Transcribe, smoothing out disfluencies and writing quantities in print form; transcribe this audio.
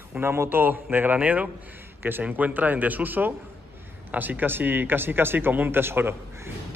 Una moto de granero que se encuentra en desuso, así casi, casi, casi como un tesoro.